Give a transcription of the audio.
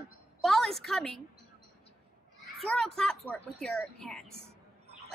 Ball is coming, form a platform with your hands.